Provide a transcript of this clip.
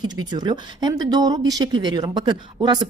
Hiçbir türlü. Hem de doğru bir şekil veriyorum. Bakın orası.